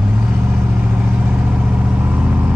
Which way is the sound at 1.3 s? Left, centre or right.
Right.